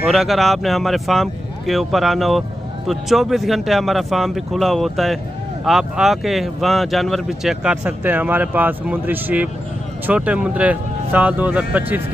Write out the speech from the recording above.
और अगर आपने हमारे फार्म के ऊपर आना हो तो 24 घंटे हमारा फार्म भी खुला होता है, आप आके वहाँ जानवर भी चेक कर सकते हैं। हमारे पास मुंदरी शीप, छोटे मुंदरे साल 2025 के।